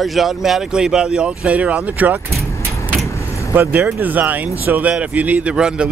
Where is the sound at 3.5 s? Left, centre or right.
Right.